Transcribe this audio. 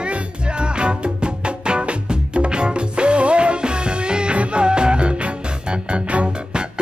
Soul River.